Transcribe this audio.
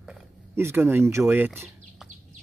He's gonna enjoy it.